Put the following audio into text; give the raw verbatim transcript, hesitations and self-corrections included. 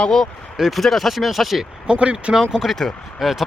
예, 부재가 샤시면 샤시, 콘크리트면 콘크리트, 예,